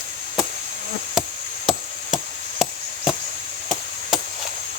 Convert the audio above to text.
(no speech)